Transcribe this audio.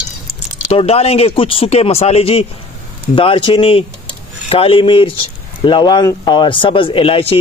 तो डालेंगे कुछ सूखे मसाले जी, दालचीनी, काली मिर्च, लवंग और सब्ज़ इलायची।